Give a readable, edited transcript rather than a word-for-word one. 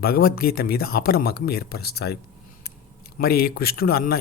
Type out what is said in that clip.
భగవద్గీత మీద అపనమ్మకం ఏర్పరుస్తాయి. మరి కృష్ణుడు అన్న